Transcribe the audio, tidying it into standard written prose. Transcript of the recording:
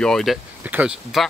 Enjoyed it, because that